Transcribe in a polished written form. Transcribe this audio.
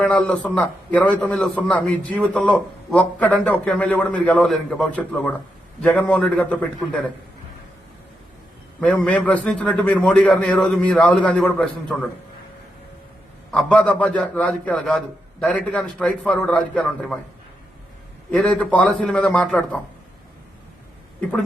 24లో 0, 29లో 0. మీ జీవితంలో ఒక్కడంటే ఒక్క ఎమ్మెల్యే కూడా మీరు గెలవలేరు ఇంకా భవిష్యత్తులో కూడా జగన్మోహన్ రెడ్డి గారితో పెట్టుకుంటేనే. మేము ప్రశ్నించినట్టు మీరు మోడీ గారిని ఏ రోజు మీ రాహుల్ గాంధీ కూడా ప్రశ్నించి ఉండడు. అబ్బా దబ్బా రాజకీయాలు కాదు, డైరెక్ట్ గాని స్ట్రైట్ ఫార్వర్డ్ రాజకీయాలు ఉంటాయి. మా ఏదైతే పాలసీల మీద మాట్లాడతాం. ఇప్పుడు.